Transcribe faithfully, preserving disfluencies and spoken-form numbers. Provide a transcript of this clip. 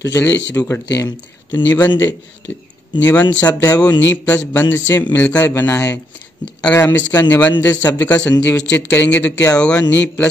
तो चलिए शुरू करते हैं। तो निबंध तो निबंध शब्द है वो नी प्लस बंध से मिलकर बना है। अगर हम इसका निबंध शब्द का संधि विच्छेद करेंगे तो क्या होगा, नी प्लस।